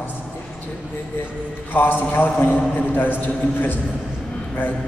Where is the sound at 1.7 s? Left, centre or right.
Left.